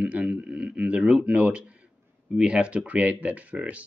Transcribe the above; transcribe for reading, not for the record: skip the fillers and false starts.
And the root node, we have to create that first.